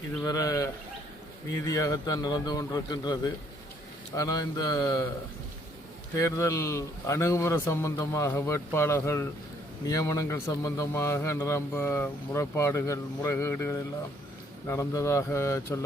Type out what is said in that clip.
இதுவரை நீதியாகத்தான் நடந்து கொண்டிருக்கின்றது. ஆனால் இந்த தேர்தல் அணுகுமுறை சம்பந்தமாக வேட்பாளர்கள் நியமனங்கள் சம்பந்தமாக நிரம்ப முறைப்பாடுகள் முறைகேடுகள் எல்லாம் நடந்ததாக சொல்ல.